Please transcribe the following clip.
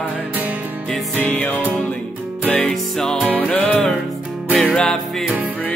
It's the only place on earth where I feel free.